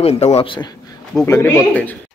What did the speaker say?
मिलता हूँ आपसे, भूख लग रही है बहुत तेज।